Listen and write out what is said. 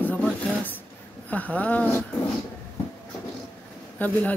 जबरदस्त। आहा। अब्दुल।